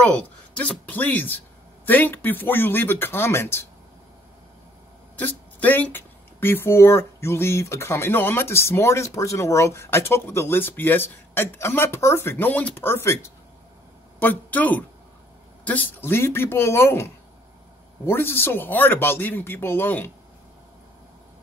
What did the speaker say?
Just please think before you leave a comment. Just think before you leave a comment. No, I'm not the smartest person in the world. I talk with the lisp, yes. I'm not perfect. No one's perfect. But dude, just leave people alone. What is it so hard about leaving people alone?